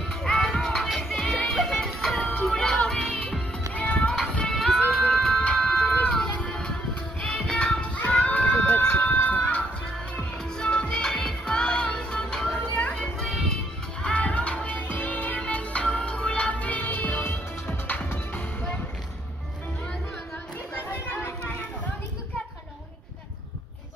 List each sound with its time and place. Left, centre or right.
0.2 s music: centre
3.7 s music: left
4.1 s music: centre
5.6 s a sound: centre
6.3 s music: left
10.6 s music: centre
14.0 s music: left